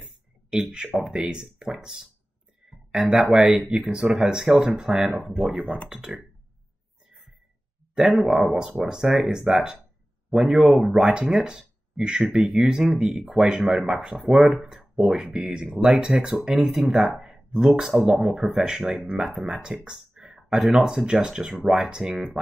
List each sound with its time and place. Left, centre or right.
0.0 s a sound: centre
0.9 s speech: centre
2.6 s a sound: centre
3.2 s speech: centre
5.4 s speech: right
5.9 s speech: centre
8.2 s speech: centre
10.7 s speech: centre
16.6 s speech: centre